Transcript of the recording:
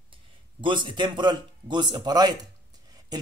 جزء temporal، جزء parietal.